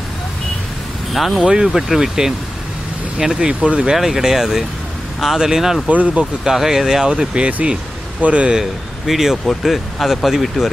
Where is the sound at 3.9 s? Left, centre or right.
Centre.